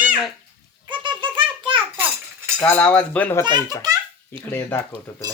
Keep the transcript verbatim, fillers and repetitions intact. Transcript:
नाही. काल आवाज बंद होता हिचा. इकडे दाखवतो तुला.